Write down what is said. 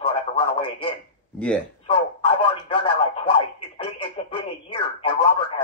So I'd have to run away again. Yeah. So I've already done that like twice. It's been a year, and Robert has.